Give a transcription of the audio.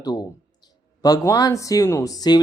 હતું. ભગવાન શિવનું શિવ.